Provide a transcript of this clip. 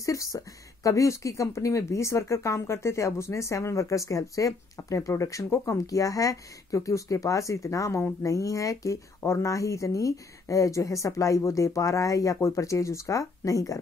सिर्फ कभी उसकी कंपनी में 20 वर्कर काम करते थे, अब उसने 7 वर्कर्स के हेल्प से अपने प्रोडक्शन को कम किया है, क्योंकि उसके पास इतना अमाउंट नहीं है कि और ना ही इतनी जो है सप्लाई वो दे पा रहा है या कोई परचेज उसका नहीं कर।